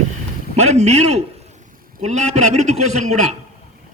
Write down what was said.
మరి మీరు కొల్లాపూర్ అభివృద్ధి కోసం కూడా.